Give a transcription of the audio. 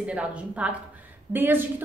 Considerado de impacto, desde que tu